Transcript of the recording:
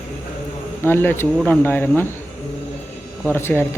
നല്ല ചൂടുണ്ടായിരുന്നു. കുറച്ച് നേരത്തെ.